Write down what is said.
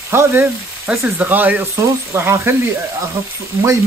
هذا هسه أصدقائي الصوص راح اخلي اخف مي.